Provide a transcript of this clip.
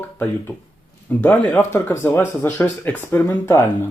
Та YouTube. Далі авторка взялася за щось експериментальне.